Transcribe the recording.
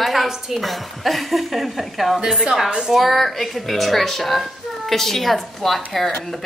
The cow's Tina. The cow. The cow is Or it could be Trisha, because she has black hair and the